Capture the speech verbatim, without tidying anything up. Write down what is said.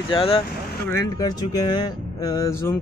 ज़्यादा। रेंट कर चुके हैं जूम।